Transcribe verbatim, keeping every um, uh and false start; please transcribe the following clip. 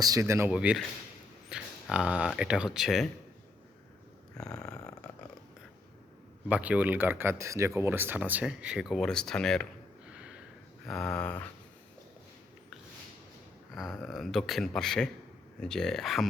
মসজিদে নববীর এটা হচ্ছে বাকিউল গারকাদ যে কবরস্থান আছে, সেই কবরস্থানের দক্ষিণ পাশে যে হাম।